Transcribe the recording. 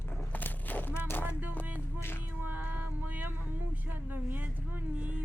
Mama do mnie dzwoniła, moja mamusia do mnie dzwoniła.